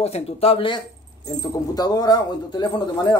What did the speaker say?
En tu tablet, en tu computadora o en tu teléfono de manera